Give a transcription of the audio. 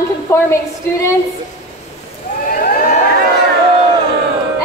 Conforming students.